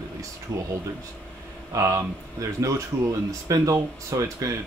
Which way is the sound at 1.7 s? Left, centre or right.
Right.